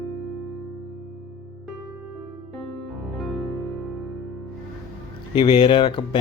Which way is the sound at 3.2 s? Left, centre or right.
Centre.